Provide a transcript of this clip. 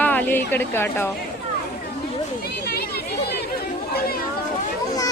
കാലിയായി കിടക്കാട്ടോ.